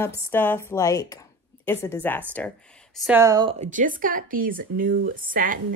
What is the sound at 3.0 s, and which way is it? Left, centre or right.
A woman's voice, centre.